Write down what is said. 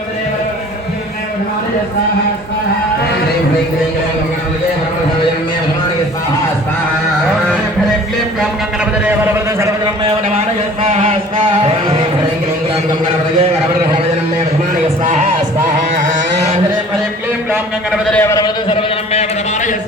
హ్రీం హ్రీం క్లీం గ్లౌం గం గణపతయే వరవరద సర్వజనం మే వశమానయ స్వాహా స్వాహా. హ్రీం క్లీం గ్లౌం గం గణపతయే వరవరద సర్వజనం మే వశమానయ స్వాహా స్వాహా. ఓం హ్రీం హ్రీం క్లీం గ్లౌం గం గణపతయే వరవరద సర్వజనం మే వశమానయ స్వాహా స్వాహా. హ్రీం హ్రీం క్లీం గ్లౌం గం గణపతయే వరవరద సర్వజనం మే వశమానయ.